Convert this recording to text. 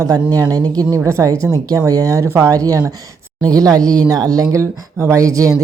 തന്നെയാണ്. എനിക്കിനി ഇവിടെ സഹിച്ച് നിൽക്കാൻ വയ്യ. ഞാനൊരു ഭാര്യയാണ്. അല്ലെങ്കിൽ അലീന, അല്ലെങ്കിൽ വൈജയന്തി.